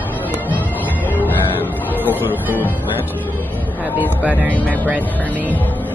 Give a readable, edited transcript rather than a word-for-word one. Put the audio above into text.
And hopefully the food matches it. Hubby's buttering my bread for me.